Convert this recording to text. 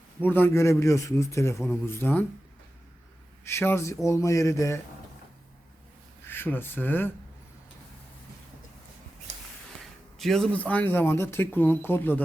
Buradan görebiliyorsunuz telefonumuzdan. Şarj olma yeri de şurası. Cihazımız aynı zamanda tek kullanım kodla da